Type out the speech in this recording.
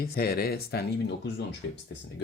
TR Stanley 1913 web sitesinde.